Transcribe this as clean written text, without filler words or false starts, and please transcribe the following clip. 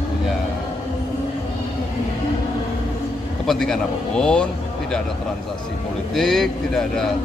Punya kepentingan apapun, tidak ada transaksi politik, tidak ada.